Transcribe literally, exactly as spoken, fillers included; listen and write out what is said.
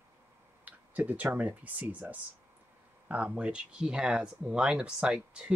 to determine if he sees us, um, which he has line of sight to.